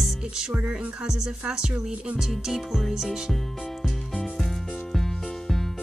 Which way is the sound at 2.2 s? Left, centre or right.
Centre.